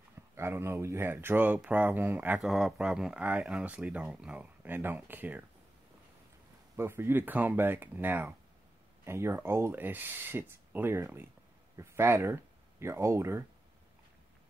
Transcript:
I don't know, you had a drug problem, alcohol problem. I honestly don't know and don't care. But for you to come back now and you're old as shit, literally. You're fatter, you're older.